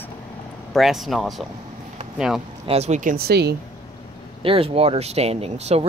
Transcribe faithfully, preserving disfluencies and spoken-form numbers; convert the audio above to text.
Brass nozzle. Now, as we can see, there is water standing. So